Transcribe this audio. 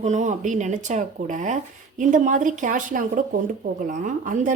போகணும் அப்படின்னு நினச்சா கூட இந்த மாதிரி கேஷ்லாம் கூட கொண்டு போகலாம். அந்த.